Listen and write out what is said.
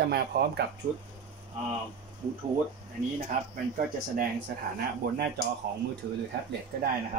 จะมาพร้อมกับชุด บลูทูธอันนี้นะครับ มันก็จะแสดงสถานะบนหน้าจอของมือถือหรือแท็บเล็ตก็ได้นะครับ